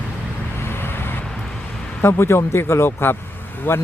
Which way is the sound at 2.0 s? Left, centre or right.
Left.